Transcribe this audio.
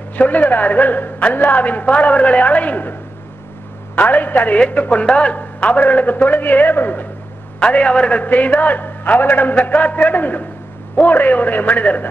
சொல்லுகிறார்கள், அல்லாவின் பால் அவர்களை அழையுங்கள், அழைத்து அதை ஏற்றுக்கொண்டால் அவர்களுக்கு தொழுகை ஏவுங்கள், அதை அவர்கள் செய்தால் அவர்களிடம் ஜக்காத் எடுங்கள். ஒரே ஒரே மனிதர் தான்.